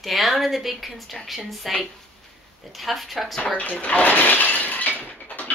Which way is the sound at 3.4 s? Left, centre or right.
Left.